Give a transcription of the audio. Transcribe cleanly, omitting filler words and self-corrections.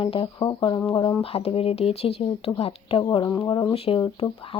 দেখো গরম গরম ভাত বেড়ে দিয়েছি, যেহেতু ভাতটা গরম গরম সেহেতু ভাত।